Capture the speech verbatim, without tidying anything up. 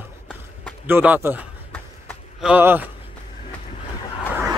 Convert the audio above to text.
Deodată. Uh,